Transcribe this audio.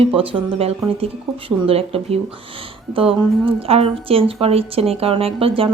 পছন্দ, ব্যালকনি থেকে খুব সুন্দর একটা ভিউ। তো আর চেঞ্জ করার ইচ্ছে নেই, কারণ একবার জানো।